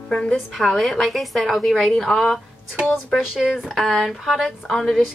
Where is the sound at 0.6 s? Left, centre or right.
Centre.